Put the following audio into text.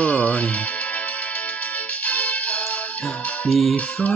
Before.